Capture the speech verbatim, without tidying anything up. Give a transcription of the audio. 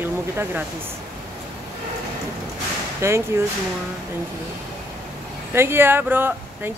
Ilmu kita gratis. Thank you semua, thank you. Thank you ya, bro. Thank you.